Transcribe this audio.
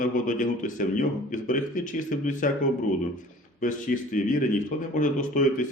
Нагоду одягнутися в нього і зберегти чистим від усякого бруду. Без чистої віри ніхто не може достоїтися.